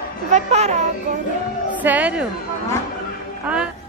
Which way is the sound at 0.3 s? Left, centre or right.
Right.